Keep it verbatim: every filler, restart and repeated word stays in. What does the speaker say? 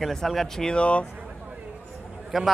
Que les salga chido. ¿Qué más?